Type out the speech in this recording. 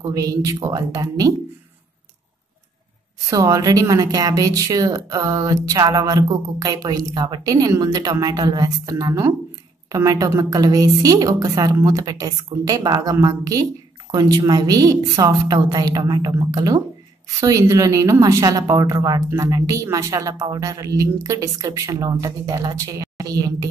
వేయించుకోవాలి దాన్ని. So already మన క్యాబేజ్ చాలా వరకు కుక్ అయిపోయింది కాబట్టి నేను ముందు టొమాటోలు వేస్తున్నాను. టొమాటో ముక్కలు వేసి ఒక్కసారి మూత పెట్టేసుకుంటే బాగా మగ్గి కొంచెం అవి సాఫ్ట్ అవుతాయి టొమాటో ముక్కలు. సో ఇందులో నేను మసాలా పౌడర్ వాడుతున్నానండి. ఈ మసాలా పౌడర్ లింక్ డిస్క్రిప్షన్లో ఉంటుంది, ఇది ఎలా చేయాలి ఏంటి.